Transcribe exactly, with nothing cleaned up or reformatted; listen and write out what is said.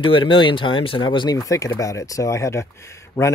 Do it a million times, and I wasn't even thinking about it, so I had to run.